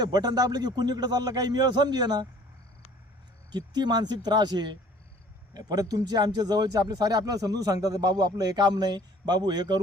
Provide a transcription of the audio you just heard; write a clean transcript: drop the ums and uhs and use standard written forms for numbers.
Button दाबलं की कुणीकडे चाललं काही मिळ समजे ना. किती मानसिक त्रास आहे. परत तुमचे आमच्या जवळचे आपले सारे आपल्याला समजून सांगतात, बाबू आपलं हे काम नाही, बाबू हे करू.